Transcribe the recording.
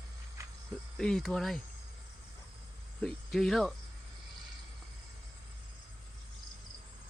เฮ้ย ตัวอะไร เฮ้ย เจออีกแล้ว